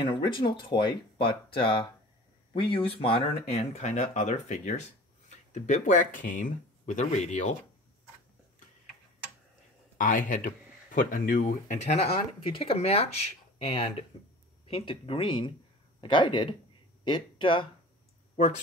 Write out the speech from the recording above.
An original toy, but we use modern and kind of other figures. The Bivouac came with a radio. I had to put a new antenna on. If you take a match and paint it green, like I did, it works.